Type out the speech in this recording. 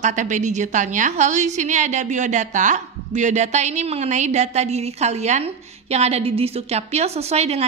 KTP digitalnya. Lalu di sini ada biodata. Biodata ini mengenai data diri kalian yang ada di Disdukcapil sesuai dengan